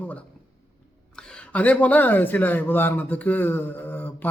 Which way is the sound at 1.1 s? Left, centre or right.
Left.